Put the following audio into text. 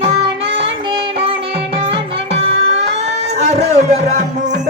நானே நானே நானே. அரோகரா.